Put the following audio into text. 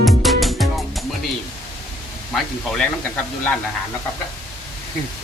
พี่น้องมื้อนี้ มากินข้าวแลงนำกันครับอยู่ร้านอาหารนะครับนะ